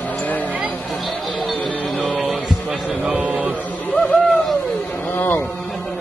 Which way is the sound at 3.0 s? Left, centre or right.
Right.